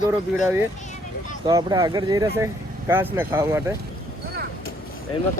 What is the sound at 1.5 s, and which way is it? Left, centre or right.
Speech, centre.